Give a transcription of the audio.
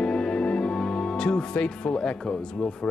Two fateful echoes will forever.